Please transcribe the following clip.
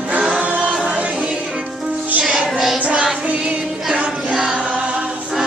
שבת אחים גם יחד.